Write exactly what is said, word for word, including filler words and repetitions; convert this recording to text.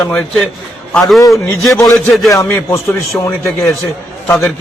হয়েছে। আরও নিজে বলেছে যে আমি পোস্ট অফিস চৌমুহনী থেকে এসে তাদেরকে।